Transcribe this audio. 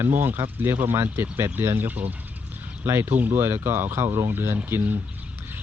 ม่วงครับเลี้ยงประมาณ 7-8 เดือนครับผม ไล่ทุ่งด้วยแล้วก็เอาเข้าโรงเรือนกิน